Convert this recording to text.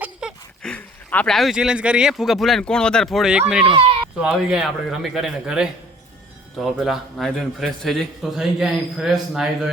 આપણે આવી ચેલેન્જ કરીએ, ફુગા ફૂલાઈને કોણ વધારે ફોડે એક મિનિટમાં. તો આવી ગયા આપણે રમી કરીને ઘરે. તો હવે પેલા નાહી ધોઈને ફ્રેશ થઈ જાય. તો થઈ ગયા અહીં ફ્રેશ, નાહી ધોઈ.